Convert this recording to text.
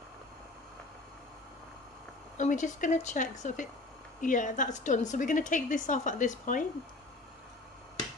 And we're just going to check, so if it, yeah, that's done. So we're going to take this off at this point.